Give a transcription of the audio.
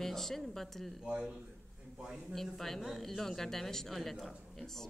Dimension, but While empyema, empyema longer dimension or lateral. Yes.